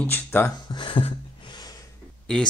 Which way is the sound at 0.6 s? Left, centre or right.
Left.